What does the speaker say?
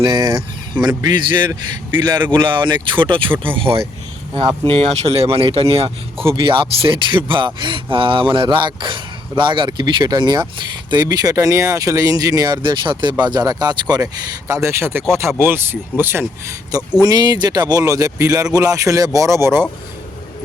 মানে মানে ব্রিজের পিলারগুলা অনেক ছোট ছোট হয়। আপনি আসলে মানে এটা নিয়ে খুবই আপসেট বা মানে রাগ রাগ আর কি বিষয়টা নিয়ে। তো এই বিষয়টা নিয়ে আসলে ইঞ্জিনিয়ারদের সাথে বা যারা কাজ করে তাদের সাথে কথা বলছি, বুঝছেন? তো উনি যেটা বললো যে পিলারগুলো আসলে বড় বড়।